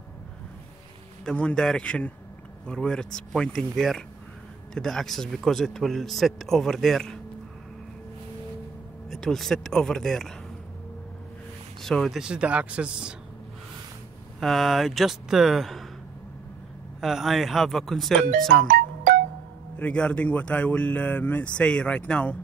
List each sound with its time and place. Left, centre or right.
1.3 s speech: centre
9.1 s speech: centre
11.8 s speech: centre
12.1 s speech: centre
14.4 s speech: centre
17.0 s speech: centre
19.8 s speech: centre